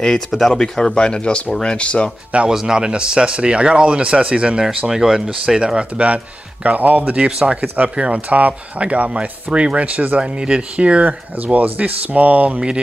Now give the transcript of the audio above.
Eighths, but that'll be covered by an adjustable wrench, so that was not a necessity. I got all the necessities in there, so let me go ahead and just say that right off the bat. Got all of the deep sockets up here on top. I got my three wrenches that I needed here, as well as the small, medium,